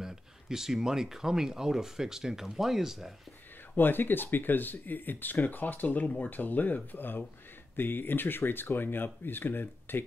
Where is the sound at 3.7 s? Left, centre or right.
Left.